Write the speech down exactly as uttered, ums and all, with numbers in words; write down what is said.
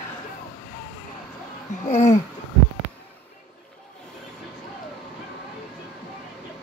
Oh.